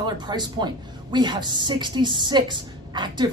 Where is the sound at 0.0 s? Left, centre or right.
Centre.